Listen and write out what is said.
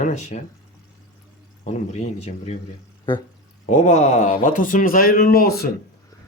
Aşağı. Oğlum buraya ineceğim, buraya buraya. Heh. Oba, Vatos'umuz hayırlı olsun.